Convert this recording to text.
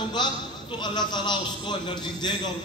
होगा तो अल्लाह ताला उसको एनर्जी देगा।